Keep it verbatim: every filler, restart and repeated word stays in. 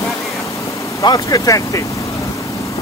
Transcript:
kaksikymmentä senttiä.